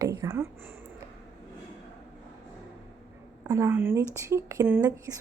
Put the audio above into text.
అలా అందించి కిందకి.